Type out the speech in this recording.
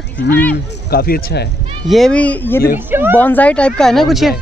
काफी अच्छा है। ये भी बॉन्साई टाइप का है ना कुछ ये?